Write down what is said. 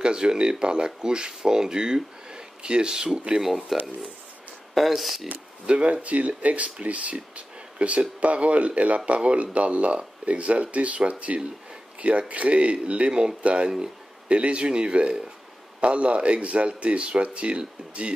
Occasionnée par la couche fondue qui est sous les montagnes. Ainsi devint-il explicite que cette parole est la parole d'Allah, exalté soit-il, qui a créé les montagnes et les univers. Allah, exalté soit-il, dit.